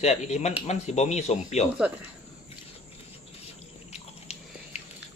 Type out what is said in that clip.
แซ่บอีหลีมันสิบ่มีสมเปรี้ยว กุ้งสดค่ะ